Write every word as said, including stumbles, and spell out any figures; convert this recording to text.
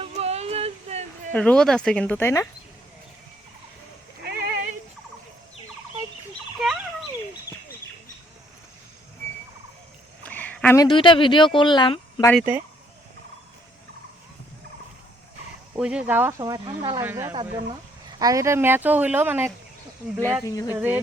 রোদ আছে কিন্তু, তাই না? আমি দুইটা ভিডিও করলাম বাড়িতে। ওই যে যাওয়ার সময় ঠান্ডা লাগবে তার জন্য। আর এটা ম্যাচও হইলো, মানে ব্ল্যাক রেড।